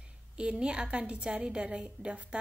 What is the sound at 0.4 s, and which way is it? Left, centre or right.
A woman's voice, centre.